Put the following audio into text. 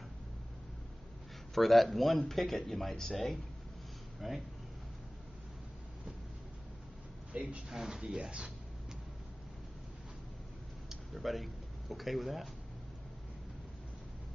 For that one picket, you might say, right? H times ds. Everybody okay with that?